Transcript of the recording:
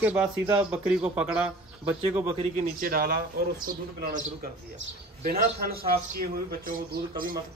के बाद सीधा बकरी को पकड़ा, बच्चे को बकरी के नीचे डाला और उसको दूध पिलाना शुरू कर दिया। बिना थन साफ किए हुए बच्चों को दूध कभी मत।